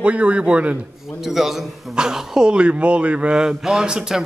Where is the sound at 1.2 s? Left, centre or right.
Centre.